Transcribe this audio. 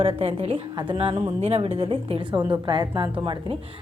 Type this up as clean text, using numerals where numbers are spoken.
ಬರುತ್ತೆ ಅಂಥೇಳಿ ಅದನ್ನು ನಾನು ಮುಂದಿನ ವಿಡಿಯೋದಲ್ಲಿ ತಿಳಿಸೋ ಒಂದು ಪ್ರಯತ್ನ ಅಂತೂ ಮಾಡ್ತೀನಿ.